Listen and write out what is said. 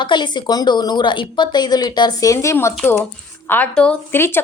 ದಾಖಲಿಸಿಕೊಂಡು 125 ಲೀಟರ್ ಸೇಂದಿ ಮತ್ತು ಆಟೋ.